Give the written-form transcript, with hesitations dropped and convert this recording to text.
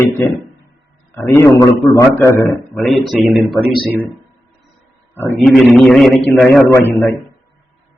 வைத்தேன். அதையே உங்களுக்குள் வாக்காக விளையச் செய்கின்றேன் பதிவு செய்து. கீதையில் நீ எதை நினைக்கின்றாயோ அதுவாகின்றாய்.